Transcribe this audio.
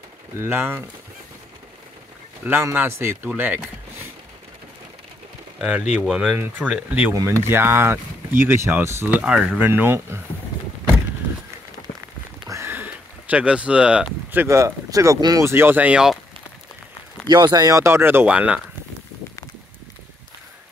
朗纳塞杜莱克，离我们家1个小时20分钟。这个公路是131，131到这儿都完了。